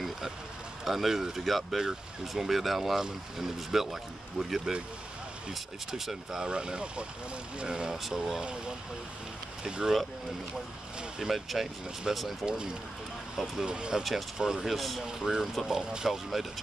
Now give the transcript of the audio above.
I knew that if he got bigger, he was going to be a down lineman, and he was built like he would get big. He's 275 right now, and so he grew up and he made a change, and it's the best thing for him. And hopefully he'll have a chance to further his career in football because he made that change.